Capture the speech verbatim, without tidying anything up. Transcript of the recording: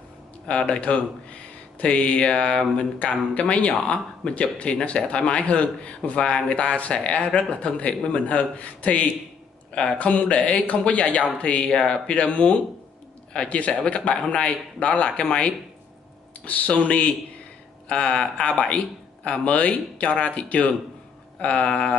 À, đời thường. Thì à, mình cầm cái máy nhỏ mình chụp thì nó sẽ thoải mái hơn và người ta sẽ rất là thân thiện với mình hơn. Thì à, không để không có dài dòng thì à, Peter muốn à, chia sẻ với các bạn hôm nay đó là cái máy Sony à, a bảy à, mới cho ra thị trường. À,